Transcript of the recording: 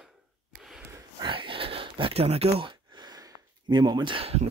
All right, back down I go. Give me a moment. I'm gonna